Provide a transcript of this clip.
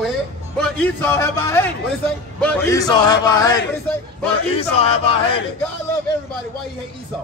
Ahead. But Esau have I hated. What it say? But Esau have I hated. What it say? But Esau have I hated. If God love everybody, why he hate Esau?